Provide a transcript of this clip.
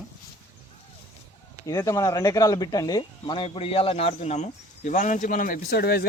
ఇదైతే మన 2 ఎకరాల బిట్ అండి. మనం ఇప్పుడు ఇవాళ నాటుతున్నాము. ఇవాళ నుంచి మనం ఎపిసోడ్ వైజ్గా.